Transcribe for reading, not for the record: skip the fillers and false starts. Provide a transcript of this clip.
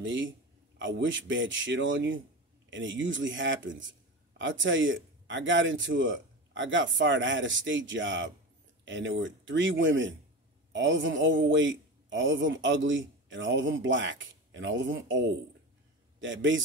Me, I wish bad shit on you, and it usually happens. I'll tell you, I got fired. I had a state job, and there were three women, all of them overweight, all of them ugly, and all of them black, and all of them old, that basically